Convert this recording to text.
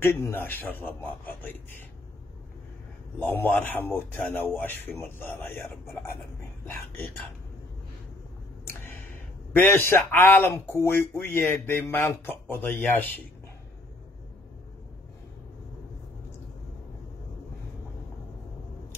Qinaa shara maa qadayt. Allahuma arxam mowtaana wa ashfi mardaana yaa rab alcaalamiin. Alxaqiiqa, beesha caalamku way u yeedhay maanta odayaashii.